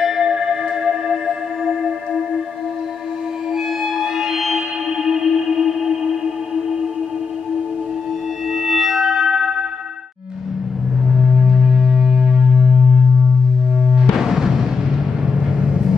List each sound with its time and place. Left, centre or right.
0.0 s music: centre
3.5 s music: centre
8.5 s music: centre
11.1 s music: centre
14.1 s music: centre
15.2 s vehicle: centre